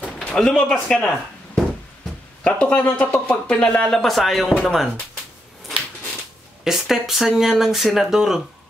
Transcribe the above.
Lumabas ka na. Katok ka ng katok, pag pinalalabas, ayaw mo naman. Stepson niya ng senador.